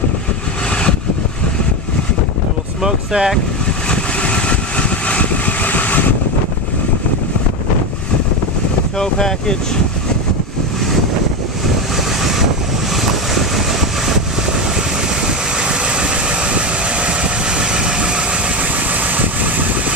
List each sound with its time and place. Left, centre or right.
2.8 s speech: centre
3.9 s vehicle: left
8.9 s speech: centre
12.2 s vehicle: centre
15.6 s vehicle: right
19.1 s vehicle: right